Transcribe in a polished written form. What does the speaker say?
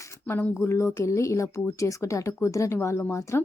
మనం గుళ్ళోకి వెళ్ళి ఇలా పూజ చేసుకుంటే, అటు కుదరని వాళ్ళు మాత్రం.